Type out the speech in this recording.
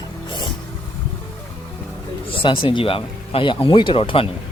စမ်းစင်ကြည့်ပါမယ်။ဟာရအငွေ့တော်တော်ထွက်နေ။